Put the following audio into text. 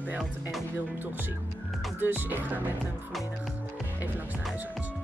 Gebeld en die wil hem toch zien. Dus ik ga met hem vanmiddag even langs de huisarts.